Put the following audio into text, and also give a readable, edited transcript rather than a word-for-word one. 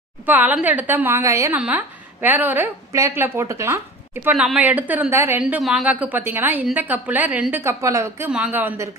இப்போ அளந்து எடுத்த மாங்காயை நம்ம வேற ஒரு பிளேட்டில் போட்டுக்கலாம். இப்போ நம்ம எடுத்திருந்த 2 மாங்காய்க்கு பார்த்தீங்கன்னா இந்த கப்பில் 2 கப் அளவுக்கு மாங்காய் வந்திருக்கு.